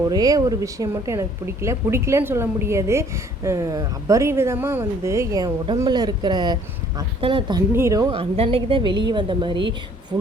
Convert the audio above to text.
ஒரே ஒரு விஷயம் மட்டும் எனக்கு பிடிக்கல, பிடிக்கலன்னு சொல்ல முடியாது. அபரிவிதமாக வந்து என் உடம்புல இருக்கிற அத்தனை தண்ணீரும் அந்த அன்னைக்கு தான் வெளியே வந்த மாதிரி.